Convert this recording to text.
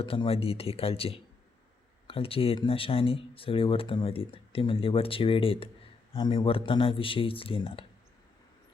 वर्तनवादी आहेत हे खालचे. खालचे आहेत ना शहाणे, सगळे वर्तनवादी आहेत. ते म्हणले वरचे वेडे आहेत, आम्ही वर्तनाविषयीच लिहिणार.